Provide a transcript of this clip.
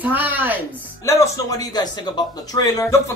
Times. Let us know what do you guys think about the trailer. Don't forget.